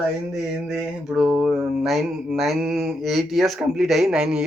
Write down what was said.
అయింది ఏంది ఇప్పుడు 9 9 8 ఇయర్స్ కంప్లీట్ అయ్యి 9.